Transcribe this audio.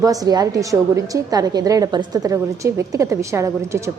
Boss reality show గురించి, తనకు ఎదురైన పరిస్థితుల గురించి, వ్యక్తిగత విషయాల గురించి.